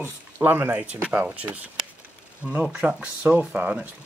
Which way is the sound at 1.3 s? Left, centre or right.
Right.